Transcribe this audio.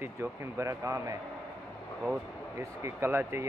ही जोखिम भरा काम है, बहुत इसकी कला चाहिए।